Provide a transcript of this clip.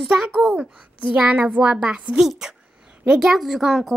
Zago, dit Anne à voix basse. Vite! Les gardes du